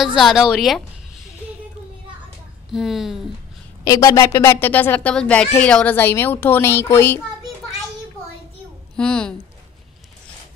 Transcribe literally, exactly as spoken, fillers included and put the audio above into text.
ज़्यादा हो रही है। हम्म एक बार बेड पे बैठते तो ऐसा लगता है बस बैठे ही रहो रज़ाई में, उठो नहीं कोई। हम्म।